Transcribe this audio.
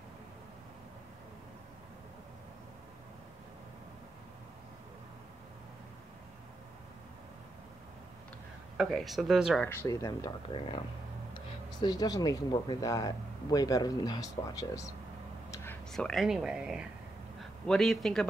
Okay, so those are actually them darker now. So you definitely can work with that way better than those swatches. So anyway, what do you think about